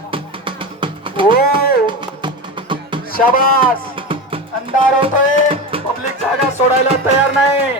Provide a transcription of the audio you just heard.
ओ शाबास. अंधार होतोय, पब्लिक जागा सोडायला तयार नाही.